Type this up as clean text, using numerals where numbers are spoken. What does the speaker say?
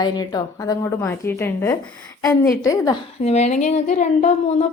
കേട്ടോ, അതങ്ങോട്ട് മാറ്റിയിട്ടുണ്ട്. എന്നിട്ട് ഇതാ വേണമെങ്കിൽ നിങ്ങൾക്ക് രണ്ടോ മൂന്നോ.